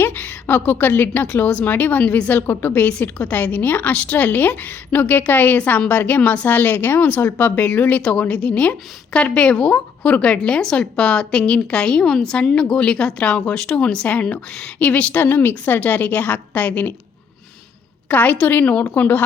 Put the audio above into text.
Cooker ಲಿಡ್ನ close ಮಾಡಿ ಒಂದು whistle ಕೊಟ್ಟು ಬೇಯಿಸಿಟ್ಕೋತಾ ಇದ್ದೀನಿ. ಅಷ್ಟರಲ್ಲಿ ನುಗ್ಗೆಕಾಯಿ ಸಾಂಬಾರಿಗೆ ಮಸಾಲೆಗೆ ಒಂದು ಸ್ವಲ್ಪ ಬೆಳ್ಳುಳ್ಳಿ ತೊಗೊಂಡಿದ್ದೀನಿ, ಕರಿಬೇವು, ಹುರ್ಗಡ್ಲೆ, ಸ್ವಲ್ಪ ತೆಂಗಿನಕಾಯಿ, ಒಂದು ಸಣ್ಣ ಗೋಲಿ ಗಾತ್ರ ಆಗುವಷ್ಟು ಹುಣಸೆಹಣ್ಣು, ಇವಿಷ್ಟನ್ನು ಮಿಕ್ಸರ್ ಜಾರಿಗೆ ಹಾಕ್ತಾಯಿದ್ದೀನಿ. ಕಾಯಿ ತುರಿ ನೋಡಿಕೊಂಡು.